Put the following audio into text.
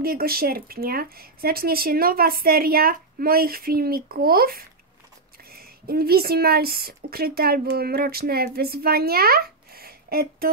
2 sierpnia zacznie się nowa seria moich filmików. Invizimals, ukryte albo mroczne wyzwania. To